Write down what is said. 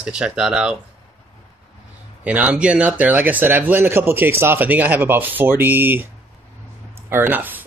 Can check that out. And I'm getting up there. Like I said, I've letting a couple cakes off. I think I have about 40, or not.